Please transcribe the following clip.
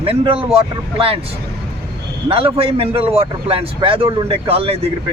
Mineral water plants, 40 mineral water plants పేదోళ్ళు ఉండే colony దగ్గర.